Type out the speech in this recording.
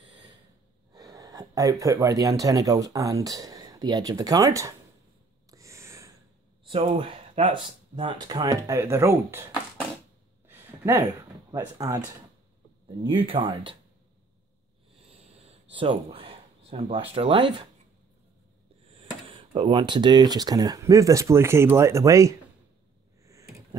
Output where the antenna goes and the edge of the card. So that's that card out of the road. Now let's add the new card. So, Sound Blaster Live. What we want to do is just kind of move this blue cable out of the way.